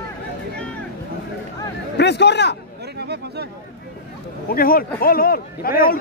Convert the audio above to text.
Press kor na. Okay, hold, hold, hold. Hold.